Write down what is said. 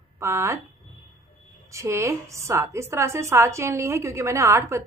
5 6 7, इस तरह से 7 चेन ली है क्योंकि मैंने 8